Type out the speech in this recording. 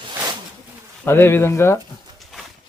అదేవిధంగా.